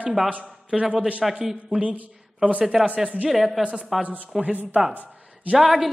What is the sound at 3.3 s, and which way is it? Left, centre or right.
Speech, centre.